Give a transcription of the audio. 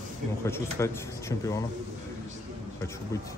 Ну, хочу стать чемпионом. Хочу быть.